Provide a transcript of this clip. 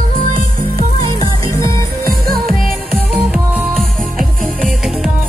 Có ai mà bị lên những câu hẹn câu hò, anh xin thề không lo.